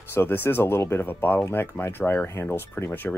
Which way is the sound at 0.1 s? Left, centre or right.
Left.